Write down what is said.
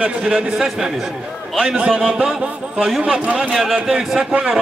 Yöneticilerini seçmemiş. Aynı zamanda kayyum atanan yerlerde yüksek oy oranı.